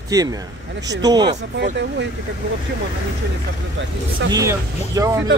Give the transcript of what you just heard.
Теме. Алексей, что по этой логике как бы вообще можно ничего не соблюдать. Если Нет, я вам